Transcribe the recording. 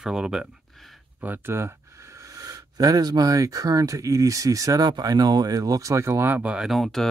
For a little bit. But that is my current EDC setup. I know it looks like a lot, but I don't